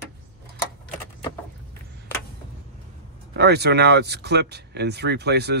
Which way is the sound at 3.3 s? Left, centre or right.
Right.